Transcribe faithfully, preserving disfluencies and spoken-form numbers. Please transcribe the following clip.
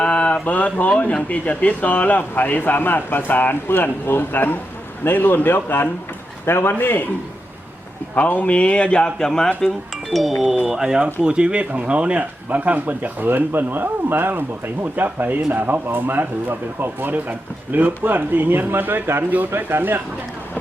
เบอร์โทรอย่างที่จะติดต่อแล้วไผสามารถประสานเปื้อนโกงกันในรุ่นเดียวกัน แต่วันนี้ เขามีอยากจะมาถึงกู้อะไรอย่างกู้ชีวิตของเขาเนี่ย บางครั้งเปิ้นจะเขินเปิ้นว่ามาเราบอกไข่หู้จักไผน่ะเขาก็เอามาถือว่าเป็นครอบครัวเดียวกัน หรือเพื่อนที่เฮียนมาด้วยกันอยู่ด้วยกันเนี่ย